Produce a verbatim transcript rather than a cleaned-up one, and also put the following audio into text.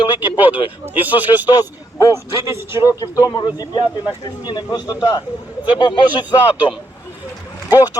Великий подвиг. Ісус Христос був дві тисячі років тому розіп'ятий на хресті не просто так. Це був Божий задум. Бог.